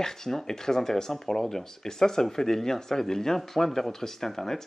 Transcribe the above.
pertinent et très intéressant pour leur audience. Et ça, ça vous fait des liens. Ça, des liens pointent vers votre site internet.